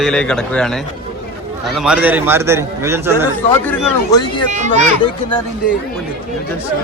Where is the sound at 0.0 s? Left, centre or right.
Centre.